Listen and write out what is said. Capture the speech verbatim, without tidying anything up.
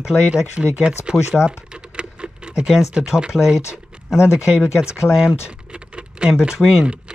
Plate actually gets pushed up against the top plate, and then the cable gets clamped in between.